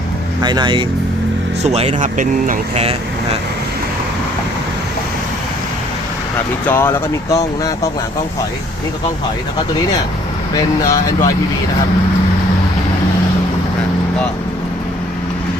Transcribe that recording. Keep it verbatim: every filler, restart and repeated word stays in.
ภายใน สวยนะครับ เป็นหนังแท้นะฮะ ครับมีจอแล้วก็มีกล้องหน้ากล้องหลังกล้องถอย นี่ก็กล้องถอยแล้วก็ตัวนี้เนี่ยเป็นเอ่อ Android ที วี นะครับ นะฮะก็